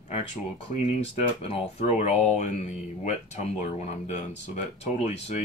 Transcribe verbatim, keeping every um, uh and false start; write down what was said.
actual cleaning step, and I'll throw it all in the wet tumbler when I'm done. So that totally saves.